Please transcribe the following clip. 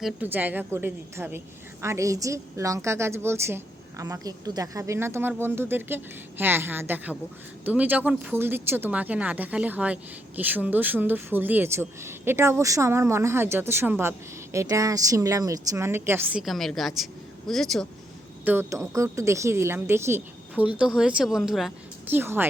একটু জায়গা করে দিতে হবে। আর এই যে লঙ্কা গাছ বলছে, আমাকে একটু দেখাবে না তোমার বন্ধুদেরকে? হ্যাঁ হ্যাঁ দেখাবো। তুমি যখন ফুল দিচ্ছ তোমাকে না দেখালে হয়? কি সুন্দর সুন্দর ফুল দিয়েছো। এটা অবশ্য আমার মনে হয় যত সম্ভব এটা শিমলা মির্চ, মানে ক্যাপসিকামের গাছ, বুঝেছো তো? ওকে একটু দেখিয়ে দিলাম। দেখি ফুল তো হয়েছে বন্ধুরা, কি হয়।